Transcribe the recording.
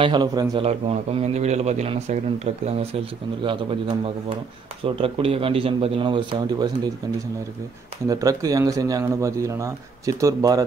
Hi hello friends, எல்லாருக்கும் வணக்கம். இந்த வீடியோவில் பார்த்தீங்கன்னா second hand drug தாங்க சேல்ஸுக்கு வந்திருக்கு. அதை பற்றி தான் பார்க்க போகிறோம். ஸோ ட்ரக்குடைய கண்டிஷன் பார்த்தீங்கன்னா ஒரு 70% கண்டிஷனில் இருக்குது. இந்த ட்ரக்கு எங்கே செஞ்சாங்கன்னு பார்த்தீங்கன்னா சித்தூர் பாரத்.